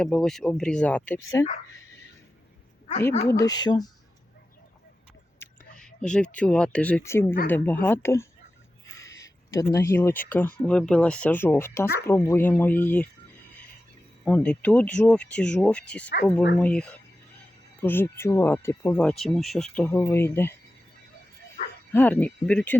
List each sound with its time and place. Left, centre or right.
0.0 s speech: centre
3.2 s speech: centre
5.8 s speech: centre
9.0 s a sound: centre
9.7 s speech: centre
14.3 s speech: centre
21.9 s speech: centre